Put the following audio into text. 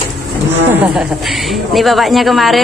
Ini bapaknya kemarin.